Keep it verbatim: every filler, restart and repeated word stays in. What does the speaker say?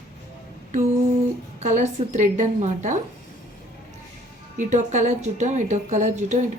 Two colours thread అనమాట. ఇటు ఒక కలర్ చుట్టాం, ఇటు ఒక కలర్ చుట్టాం, ఇటు.